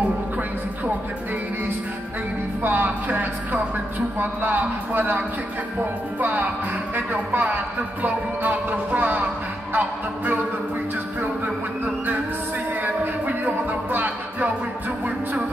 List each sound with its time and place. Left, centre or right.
2.6 s a man's voice: right
13.7 s music: right